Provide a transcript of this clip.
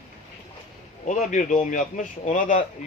O da bir doğum yapmış. Ona da